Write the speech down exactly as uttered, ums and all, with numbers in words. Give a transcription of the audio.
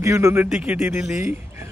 कि उन्होंने टिकट ही नहीं ली।